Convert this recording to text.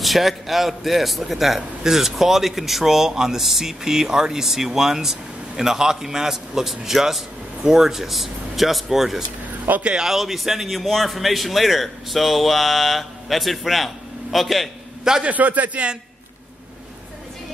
Check out this. Look at that. This is quality control on the CP RDC1s in the hockey mask. Looks just gorgeous. Just gorgeous. Okay, I will be sending you more information later. So that's it for now. Okay, 大家说再见。